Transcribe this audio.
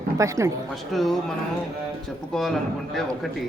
First నుండి. First మనం చెప్పుకోవాలనుకుంటే ఒకటి.